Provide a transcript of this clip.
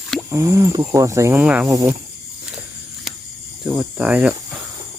ปลาค่อใส่งามๆครับผม แต่ว่าตายแล้ว